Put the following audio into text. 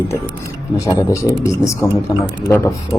থাকি। মানে সারা দেশে বিজনেস কমিউনিটি আমার লট অফ।